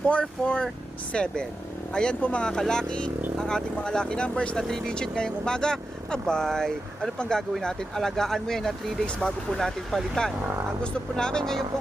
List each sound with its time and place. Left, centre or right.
0.1 s speech: left